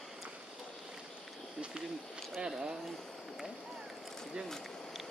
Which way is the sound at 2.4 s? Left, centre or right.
Right.